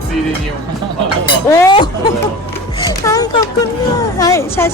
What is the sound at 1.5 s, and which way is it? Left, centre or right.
Speech, centre.